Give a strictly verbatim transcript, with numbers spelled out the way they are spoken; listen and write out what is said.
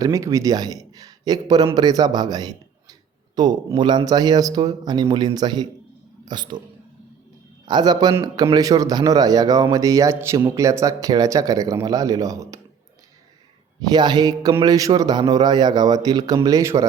धार्मिक विधी आहे, एक परंपरेचा भाग आहे. तो मुलांचाही असतो आणि मुलींचाही असतो. आज आपण कमळेश्वर धानोरा या गावामध्ये या चिमुकल्याचा खेळाच्या कार्यक्रमाला आलेलो आहोत. हे आहे कमळेश्वर धानोरा या गावातील कमलेश्वरा.